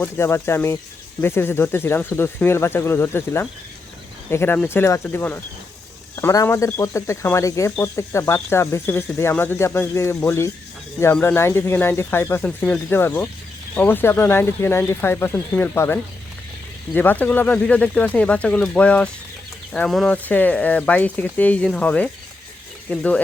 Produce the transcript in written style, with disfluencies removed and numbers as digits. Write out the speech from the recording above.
প্রতিটা বাচ্চা আমি বেছে বেছে ধরতেছিলাম, শুধু ফিমেল বাচ্চাগুলো ধরতেছিলাম। এখানে আপনি ছেলে বাচ্চা দিব না। আমরা আমাদের প্রত্যেকটা খামারিকে প্রত্যেকটা বাচ্চা বেছে বেছে দিই। আমরা যদি আপনাকে বলি যে আমরা 90 থেকে 95% ফিমেল দিতে পারবো, অবশ্যই আপনারা 90 থেকে 95% ফিমেল পাবেন। যে বাচ্চাগুলো আপনার ভিডিও দেখতে পাচ্ছেন, এই বাচ্চাগুলোর বয়স মনে হচ্ছে 22 থেকে 23 দিন হবে, কিন্তু।